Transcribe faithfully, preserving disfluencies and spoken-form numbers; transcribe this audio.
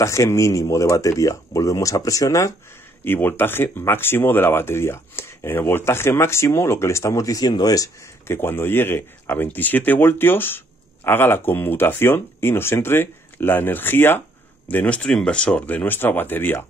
Voltaje mínimo de batería. Volvemos a presionar y voltaje máximo de la batería. En el voltaje máximo lo que le estamos diciendo es que cuando llegue a veintisiete voltios haga la conmutación y nos entre la energía de nuestro inversor, de nuestra batería.